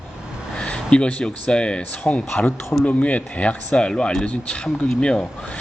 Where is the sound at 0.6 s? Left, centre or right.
Centre.